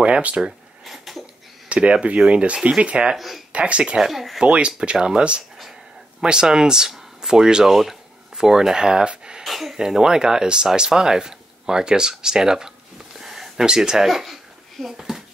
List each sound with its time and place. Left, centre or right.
0.0 s speech: right
0.8 s a sound: centre
1.7 s speech: right
3.2 s speech: centre
3.5 s speech: right
4.0 s speech: centre
4.4 s speech: right
9.4 s a sound: centre
9.8 s speech: centre
13.2 s a sound: centre